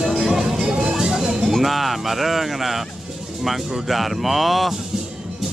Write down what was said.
Nah, mara ngena Mangku Darma.